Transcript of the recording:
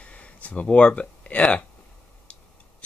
Civil War, but yeah.